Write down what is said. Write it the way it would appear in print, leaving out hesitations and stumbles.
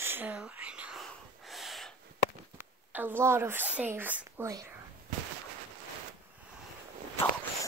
So I know a lot of saves later. Oh.